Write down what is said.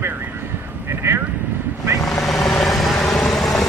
Barrier. In air, space.